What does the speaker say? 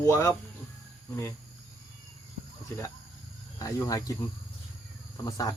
บัวครับ นี่ สิละ หาอยู่หากิน ธรรมศาสตร์